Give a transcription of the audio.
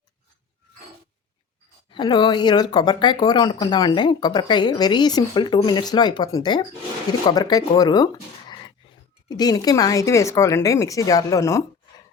Hello, ఈరోజు కొబ్బరికాయ కూర వండుకుందామండి. కొబ్బరికాయ వెరీ సింపుల్, 2 మినిట్స్లో అయిపోతుంది. ఇది కొబ్బరికాయ కూర. దీనికి ఇది వేసుకోవాలండి మిక్సీ జార్లోను.